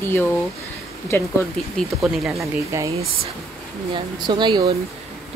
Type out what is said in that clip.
Video, dito ko nilalagay, guys. Yan. So ngayon,